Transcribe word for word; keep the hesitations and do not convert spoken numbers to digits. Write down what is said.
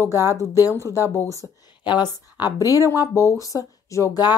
Jogado dentro da bolsa. Elas abriram a bolsa, jogaram.